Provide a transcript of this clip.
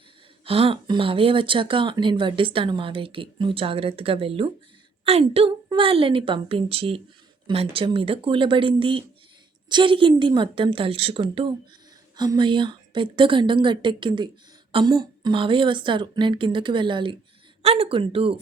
మావయ్య వచ్చాక నేను వడ్డిస్తాను మావయ్యకి, నువ్వు జాగ్రత్తగా వెళ్ళు అంటూ వాళ్ళని పంపించి మంచం మీద కూలబడింది. జరిగింది మొత్తం తలుచుకుంటూ, అమ్మయ్య పెద్ద గండం గట్టెక్కింది, అమ్మో మావయ్య వస్తారు, నేను కిందకి వెళ్ళాలి అనుకుంటూ.